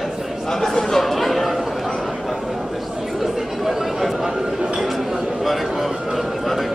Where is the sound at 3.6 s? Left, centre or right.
Centre.